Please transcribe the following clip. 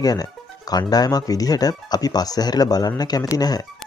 ගැන. කණ්ඩායමක් විදිහට අපි පස්ස හැරිලා බලන්න කැමති නැහැ.